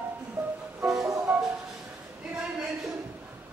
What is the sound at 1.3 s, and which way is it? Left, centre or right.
Music, right.